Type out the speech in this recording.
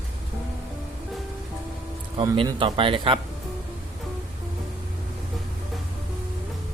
คอมเมนต์ต่อไปเลยครับ